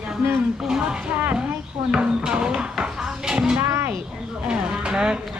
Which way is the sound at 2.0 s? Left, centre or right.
Right.